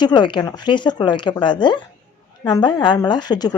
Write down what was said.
ஃப்ரிட்ஜுக்குள்ளே வைக்கணும், ஃப்ரீசருக்குள்ளே வைக்கக்கூடாது. நம்ம நார்மலாக ஃப்ரிட்ஜுக்குள்ளே.